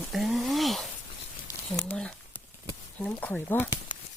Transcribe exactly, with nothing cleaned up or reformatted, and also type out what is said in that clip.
เอ้ย เห็นบ่ล่ะ เห็นน้ำข่อยบ่